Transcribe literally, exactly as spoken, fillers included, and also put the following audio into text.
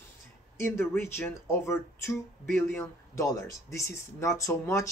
In the region over two billion dollars. This is not so much.